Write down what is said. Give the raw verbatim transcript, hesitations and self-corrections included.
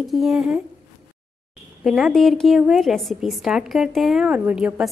किए हैं। बिना देर किए हुए रेसिपी स्टार्ट करते हैं और वीडियो पसंद।